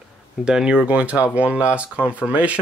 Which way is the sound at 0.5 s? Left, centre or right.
Centre.